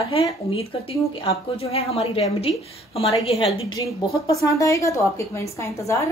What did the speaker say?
है। उम्मीद करती हूँ कि आपको जो है हमारी रेमेडी, हमारा ये हेल्दी ड्रिंक बहुत पसंद आएगा। तो आपके कमेंट्स का इंतजार।